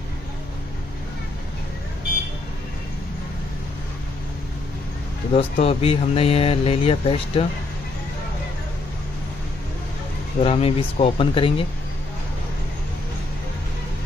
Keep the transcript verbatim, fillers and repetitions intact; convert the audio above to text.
तो दोस्तों अभी हमने ये ले लिया पेस्ट और हमें भी इसको ओपन करेंगे।